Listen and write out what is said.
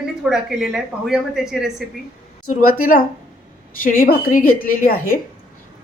थोडा केलेला आहे, पाहूया मग त्याची रेसिपी. सुरुवातीला शिळी भाकरी घेतलेली आहे.